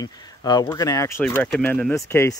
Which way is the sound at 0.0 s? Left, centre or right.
Centre.